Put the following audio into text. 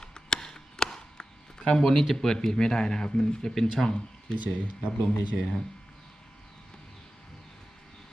ข้างบนนี้จะเปิดปิดไม่ได้นะครับ มันจะเป็นช่องเฉยๆ รับลมเฉยๆนะครับ